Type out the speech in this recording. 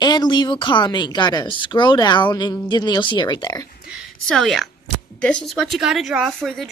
And leave a comment. Gotta scroll down and then you'll see it right there. So yeah, this is what you gotta draw for the